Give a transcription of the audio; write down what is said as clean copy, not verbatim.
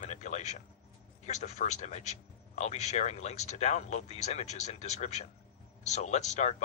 Manipulation. Here's the first image. I'll be sharing links to download these images in description. So let's start.